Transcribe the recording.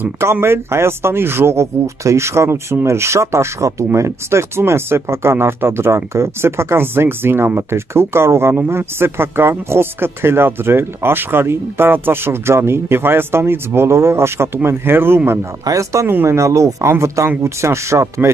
Կամ էլ Հայաստանի ժողովուրդը, իշխանությունները շատ աշխատում են, ստեղծում են սեփական արտադրանքը, սեփական զենք զինամթերքը ու կարողանում են սեփական խոսքը թելադրել աշխարհին, տարածաշրջանին, եւ Հայաստանից բոլորը աշխատում են հեռու մնալ։ Հայաստան ունենալով անվտանգության շատ մեծ